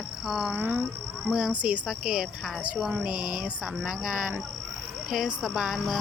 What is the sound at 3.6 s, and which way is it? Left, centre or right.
Speech, centre.